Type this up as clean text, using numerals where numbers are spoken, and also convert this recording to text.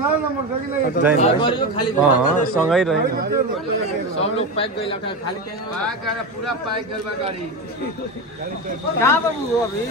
जाइन। हाँ, सँगै रही। सब लोग पैक गइल खाली। पूरा पैक गइल बा गाड़ी। कहाँ बाबू अभी?